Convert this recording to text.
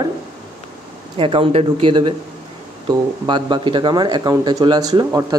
অ্যাকাউন্টে ঢুকিয়ে দেবে। তো বাদ বাকি টাকা আমার অ্যাকাউন্টে চলে আসলো, অর্থাৎ।